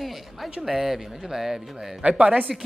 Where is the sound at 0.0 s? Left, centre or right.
Centre.